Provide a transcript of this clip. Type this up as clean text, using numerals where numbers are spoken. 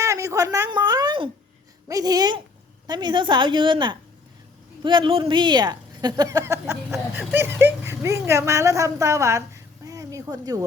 มีคนนั่งมอง ไม่ทิ้ง ถ้ามีสาวๆยืนอ่ะ เพื่อนรุ่นพี่อ่ะ ไม่ทิ้งวิ่งกลับมาแล้วทำตาหวานแม่มีคนอยู่